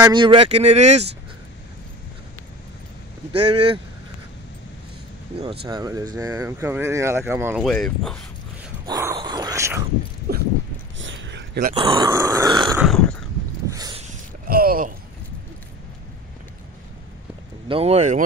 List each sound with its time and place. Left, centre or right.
0.0 s speech: centre
3.5 s speech: right
5.7 s speech: centre
7.6 s speech: centre
8.8 s speech: centre
10.3 s dog: right
11.0 s a sound: right
11.7 s speech: right
13.7 s a sound: centre
14.0 s a sound: right
17.6 s speech: right